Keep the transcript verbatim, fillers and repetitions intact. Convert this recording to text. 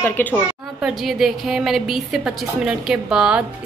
करके छोड़। यहाँ पर जी ये देखें, मैंने बीस से पच्चीस मिनट के बाद।